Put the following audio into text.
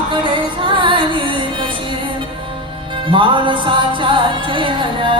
कडे झाली कशी माणसाच्या चेहऱ्या.